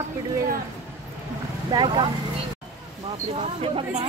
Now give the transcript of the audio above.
बाप रे बाप, हे भगवान।